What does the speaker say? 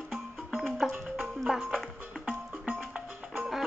Ba, ba.